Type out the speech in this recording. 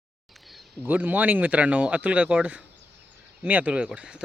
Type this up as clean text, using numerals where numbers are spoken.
Good morning मित्रांनो, अतुल गायकवाड, मी अतुल गायकवाड.